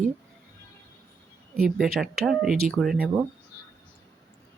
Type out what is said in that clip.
এই ব্যাটারটা রেডি করে নেব।